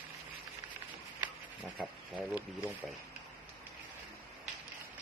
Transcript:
นะครับ ใส่รสดีลงไป